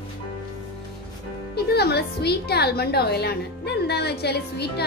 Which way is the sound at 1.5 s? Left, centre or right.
Left.